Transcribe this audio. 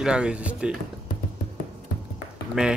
Il a résisté. Mais